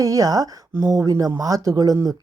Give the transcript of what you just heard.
ನೋವಿನ ಮಾತುಗಳನ್ನು.